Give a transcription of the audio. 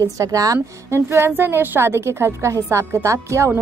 Instagram influencer ने शादी के खर्च का हिसाब किताब किया।